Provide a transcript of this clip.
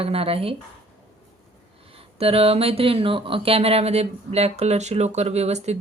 लागणार आहे. तर मैत्रिणींनो, कॅमेऱ्यामध्ये ब्लॅक कलरची लोकर व्यवस्थित.